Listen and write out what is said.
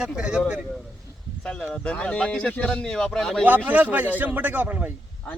शेतकरी. चालेल दादा, धन्यवाद. बाकी शेतकऱ्यांनी वापरायला पाहिजे. वापरायलाच पाहिजे, 100% वापरायला पाहिजे.